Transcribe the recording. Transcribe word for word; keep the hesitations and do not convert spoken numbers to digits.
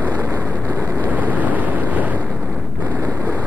(no speech)